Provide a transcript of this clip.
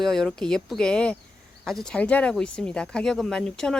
이렇게 예쁘게 아주 잘 자라고 있습니다. 가격은 16,000원.